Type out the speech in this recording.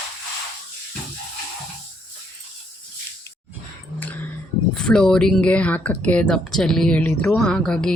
ಫ್ಲೋರಿಂಗ್ಗೆ ಹಾಕೋಕ್ಕೆ ದಪ್ಪ ಜಲ್ಲಿ ಹೇಳಿದರು, ಹಾಗಾಗಿ.